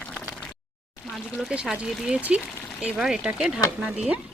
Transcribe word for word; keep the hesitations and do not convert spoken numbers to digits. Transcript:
মাছগুলোকে সাজিয়ে দিয়েছি। এবার এটাকে ঢাকনা দিয়ে।